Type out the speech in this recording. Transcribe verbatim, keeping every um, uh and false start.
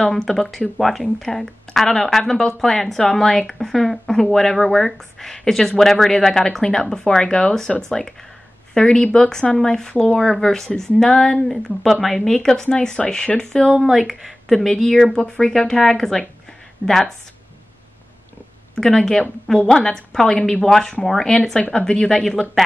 The booktube watching tag. I don't know. I have them both planned, so I'm like, whatever works. It's just whatever it is I gotta clean up before I go. So it's like thirty books on my floor versus none, but my makeup's nice, so I should film like the mid-year book freakout tag, because like that's gonna get, well, one, that's probably gonna be watched more, and it's like a video that you'd look back.